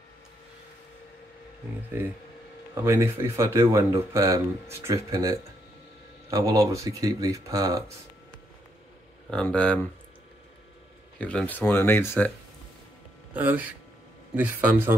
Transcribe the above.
You see, I mean, if I do end up stripping it, I will obviously keep these parts and give them to someone who needs it. Oh, this fan sounds